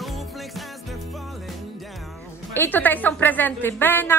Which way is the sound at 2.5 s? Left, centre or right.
Centre.